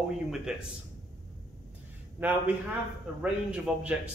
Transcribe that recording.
Volume with this. Now we have a range of objects.